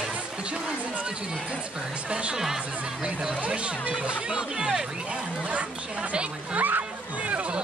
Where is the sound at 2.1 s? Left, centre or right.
Right.